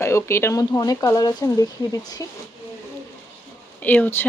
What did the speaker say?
ওকে, এটার মধ্যে অনেক কালার আছে, আমি দেখিয়ে দিচ্ছি। এ হচ্ছে।